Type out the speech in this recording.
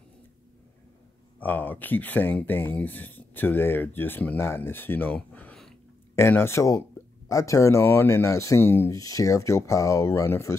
Keep saying things till they're just monotonous, you know. And so I turned on and I seen Sheriff Joe Powell running for